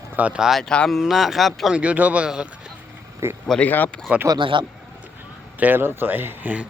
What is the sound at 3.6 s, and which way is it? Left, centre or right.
Speech, left.